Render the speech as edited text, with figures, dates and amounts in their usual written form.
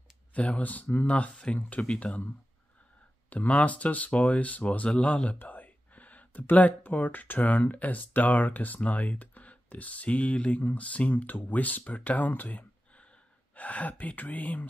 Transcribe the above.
There was nothing to be done. The master's voice was a lullaby. The blackboard turned as dark as night. The ceiling seemed to whisper down to him, "Happy dreams.